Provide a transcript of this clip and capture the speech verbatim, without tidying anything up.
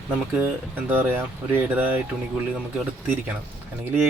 നമുക്ക് എന്താ പറയുക, ഒരു ഏഴര എട്ട് മണിക്കുള്ളിൽ നമുക്ക് അവിടെ എത്തിയിരിക്കണം. അല്ലെങ്കിൽ.